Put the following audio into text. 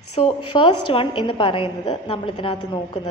So first one എന്ന് പറയുന്നത് നമ്മളിതിനകത്ത് നോക്കുന്നത്.